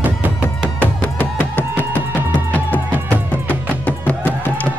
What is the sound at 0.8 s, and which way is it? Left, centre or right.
Music, left.